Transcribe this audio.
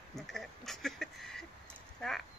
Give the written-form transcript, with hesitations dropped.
Okay. Yeah.